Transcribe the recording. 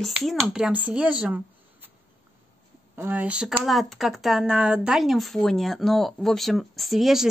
Апельсином, прям свежим. Шоколад как-то на дальнем фоне, но, в общем, свежий.